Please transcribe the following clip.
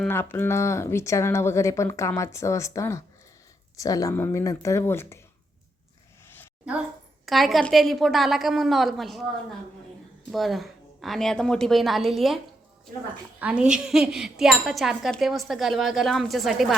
आपण विचारणं वगैरे पण कामाचं असतं ना. चला मग मी नंतर बोलते. काय करते? रिपोर्ट आला का मग नॉर्मल? बरं. आणि आता मोठी बहीण आलेली आहे आणि ती आता छान करते मस्त गरमागरम आमच्यासाठी.